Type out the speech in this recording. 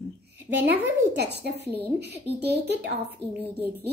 Whenever we touch the flame, we take it off immediately.